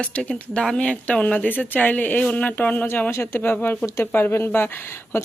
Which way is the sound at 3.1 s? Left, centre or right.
Left.